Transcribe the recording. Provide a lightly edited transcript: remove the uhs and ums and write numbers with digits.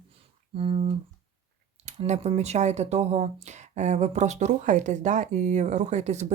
Не помічаєте того, ви просто рухаєтесь, да, і рухаєтесь.